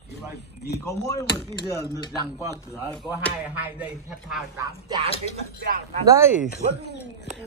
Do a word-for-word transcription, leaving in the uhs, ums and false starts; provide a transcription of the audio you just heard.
Chỉ có mỗi một cái giường được rằng qua cửa có hai hai dây thắt thao tám chả thấy nó Đây. Vẫn.